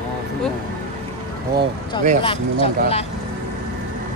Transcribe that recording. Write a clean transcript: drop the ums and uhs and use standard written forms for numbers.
哦，